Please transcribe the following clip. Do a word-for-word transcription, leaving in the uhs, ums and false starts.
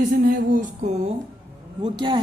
है वो उसको वो क्या है?